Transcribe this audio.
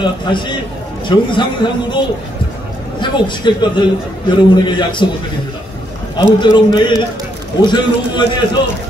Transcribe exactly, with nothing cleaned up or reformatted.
다시 정상선으로 회복시킬 것을 여러분에게 약속을 드립니다. 아무쪼록 내일 오세훈 후보에 대해서.